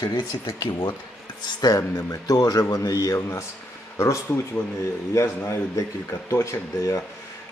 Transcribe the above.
Печериці такі от з темними, теж вони є в нас. Ростуть вони, я знаю декілька точок, де я.